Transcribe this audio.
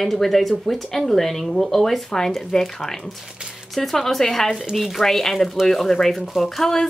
Where those of wit and learning will always find their kind. So this one also has the grey and the blue of the Ravenclaw colours.